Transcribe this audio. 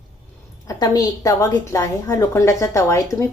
आता मी एक तवा घेतला आहे, हा लोखंडाचा तवा आहे. तुम्ही